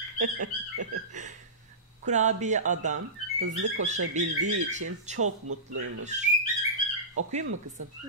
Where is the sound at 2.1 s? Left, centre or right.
Centre.